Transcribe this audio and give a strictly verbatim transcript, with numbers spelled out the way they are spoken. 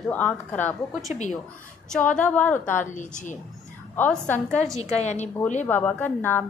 हो, आँख खराब हो, कुछ भी हो, चौदह बार उतार लीजिए। और शंकर जी का यानी भोले बाबा का नाम।